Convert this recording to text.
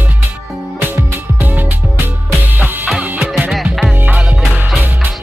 How you get that ass? All up in the jeans.